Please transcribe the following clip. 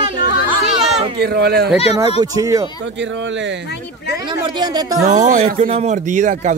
Toqui roles. Es que no hay cuchillo. Toqui roles. Una mordida entre todos. No, es que una mordida, cabrón.